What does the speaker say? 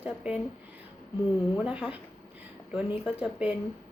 จะเป็น หมูนะคะ ตัวนี้ก็จะเป็น